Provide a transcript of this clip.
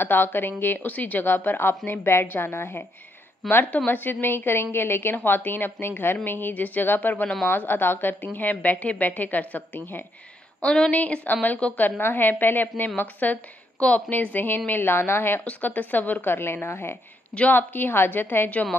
अदा करेंगे उसी जगह पर आपने बैठ जाना है। मर्द तो मस्जिद में ही करेंगे, लेकिन ख़वातीन अपने घर में ही जिस जगह पर वो नमाज़ अदा करती हैं बैठे बैठे कर सकती हैं। उन्होंने इस अमल को करना है। पहले अपने मकसद को अपने ज़हन में लाना है, उसका तसव्वुर कर लेना है, जो आपकी हाजत है, जो।